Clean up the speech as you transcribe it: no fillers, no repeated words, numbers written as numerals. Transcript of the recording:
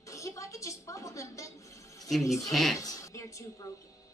If I could just bubble them, then... Steven, you can't. They're too broken.